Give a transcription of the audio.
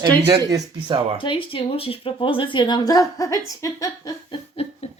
Ewidentnie spisała. Częściej musisz propozycje nam dawać.